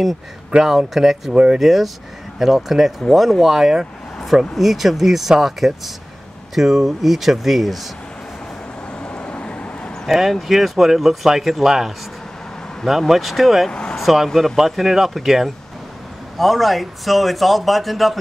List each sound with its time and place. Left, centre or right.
0.5 s speech: centre
1.3 s speech: centre
1.6 s speech: centre
9.0 s vehicle: left
10.0 s speech: centre
13.7 s speech: centre
13.9 s speech: centre